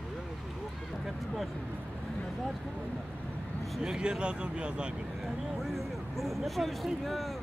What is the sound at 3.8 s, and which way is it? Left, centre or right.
Speech, centre.